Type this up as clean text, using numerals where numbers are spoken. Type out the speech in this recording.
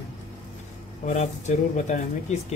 और आप ज़रूर बताएं हमें कि इसके।